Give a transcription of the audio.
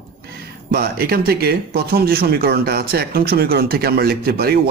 বা এখান থেকে প্রথম যে সমীকরণটা আছে, 1 নং সমীকরণ থেকে আমরা লিখতে পারি।